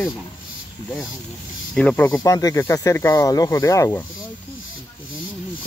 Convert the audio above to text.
Y lo preocupante es que está cerca al ojo de agua. Pero hay tiempo, pero no, nunca.